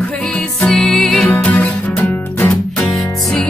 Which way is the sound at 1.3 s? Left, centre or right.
Left.